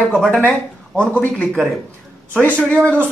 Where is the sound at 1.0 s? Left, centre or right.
Centre.